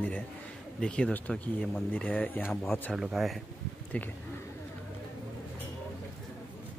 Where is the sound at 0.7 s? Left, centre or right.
Centre.